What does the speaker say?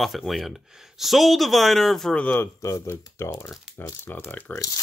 Land. Soul Diviner for the dollar. That's not that great.